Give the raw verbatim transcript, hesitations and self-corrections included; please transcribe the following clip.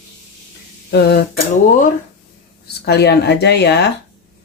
Eh, telur sekalian aja ya.